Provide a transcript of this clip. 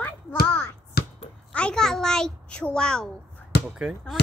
Lots. I got like 12. Okay.